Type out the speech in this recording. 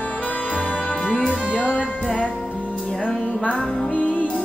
With your daddy and mommy.